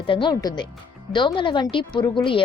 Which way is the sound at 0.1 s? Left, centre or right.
Centre.